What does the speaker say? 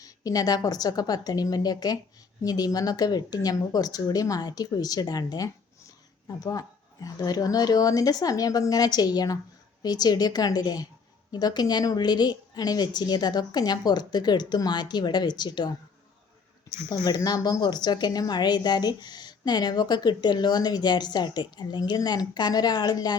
പിന്നെ അതാ കുറച്ചൊക്കെ പത്തണിമല്ലിയൊക്കെ ഇനി ഇതിമെന്നൊക്കെ വെട്ടി നമുക്ക് കുറച്ചുകൂടി മാറ്റി കുഴിച്ചിടാണ്ടേ. അപ്പോൾ അതോരോന്നോരോന്നിന്റെ സമയം ഇങ്ങനെ ചെയ്യണം. അപ്പോൾ ഈ ചെടിയൊക്കെ കണ്ടില്ലേ, ഇതൊക്കെ ഞാൻ ഉള്ളിൽ ആണ് വെച്ചിരുന്നത്. അതൊക്കെ ഞാൻ പുറത്തേക്ക് എടുത്ത് മാറ്റി ഇവിടെ വെച്ചിട്ടോ. അപ്പോൾ ഇവിടുന്നാകുമ്പം കുറച്ചൊക്കെ തന്നെ മഴ പെയ്താൽ നനവൊക്കെ കിട്ടുമല്ലോ എന്ന് വിചാരിച്ചാട്ട്, അല്ലെങ്കിൽ നനക്കാനൊരാളില്ല.